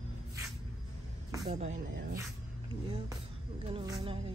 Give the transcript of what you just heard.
Bye-bye now. Yep, I'm gonna run out of